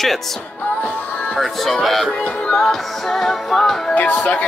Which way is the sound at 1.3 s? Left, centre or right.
Centre.